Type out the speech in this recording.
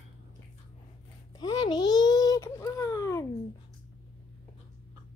Penny, come on.